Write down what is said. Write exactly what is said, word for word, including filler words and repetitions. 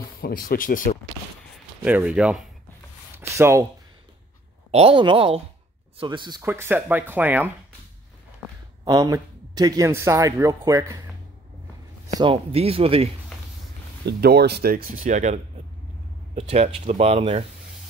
Let me switch this around. There we go. So all in all, so this is Kwikset by Clam. Um, take you inside real quick. So these were the, the door stakes. You see I got it attached to the bottom there.